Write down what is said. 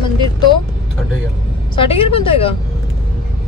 मंदिर तो 11:30 11:30 बंद होएगा।